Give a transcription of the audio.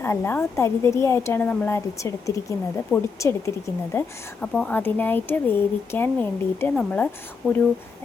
അല്ല, തരിതരിയായിട്ടാണ് നമ്മൾ അരിച്ചെടുത്തിരിക്കുന്നത്, പൊടിച്ചെടുത്തിരിക്കുന്നത്. അപ്പോൾ അതിനായിട്ട് വേവിക്കാൻ വേണ്ടിയിട്ട് നമ്മൾ ഒരു